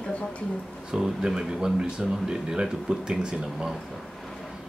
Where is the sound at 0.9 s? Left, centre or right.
Centre.